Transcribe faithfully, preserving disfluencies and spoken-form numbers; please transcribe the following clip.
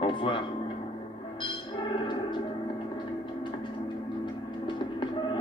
Au revoir.